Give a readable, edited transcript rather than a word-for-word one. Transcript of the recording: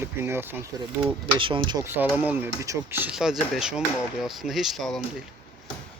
Biniyor asansöre. Bu 5-10 çok sağlam olmuyor. Birçok kişi sadece 5-10 bağlıyor. Aslında hiç sağlam değil.